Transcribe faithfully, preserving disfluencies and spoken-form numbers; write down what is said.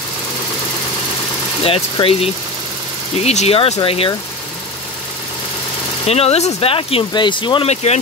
That's crazy. Your E G R's right here. You know, this is vacuum based. You want to make your engine